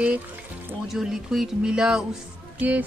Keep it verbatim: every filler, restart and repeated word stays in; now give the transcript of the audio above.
वो जो लिक्विड मिला उसके।